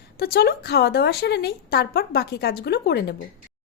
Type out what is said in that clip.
তো চলো খাওয়া দাওয়া সেরে নেই, তারপর বাকি কাজগুলো করে নেব।